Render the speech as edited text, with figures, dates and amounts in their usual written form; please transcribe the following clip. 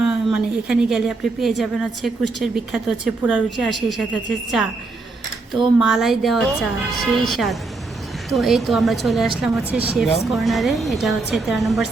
মানে এখানে গেলে আপনি পেয়ে যাবেন হচ্ছে কুষ্টিয়ার বিখ্যাত হচ্ছে পোড়া রুটি, আর সেই সাথে হচ্ছে চা। তো মালাই দেওয়া চা, সেই স্বাদ। তো এই তো আমরা চলে আসলাম হচ্ছে শেফস কর্নারে। এটা হচ্ছে 13 নম্বর।